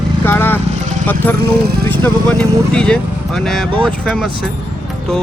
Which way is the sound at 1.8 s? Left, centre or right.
Centre.